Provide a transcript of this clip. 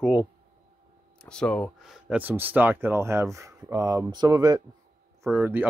Cool. So that's some stock that I'll have some of it for the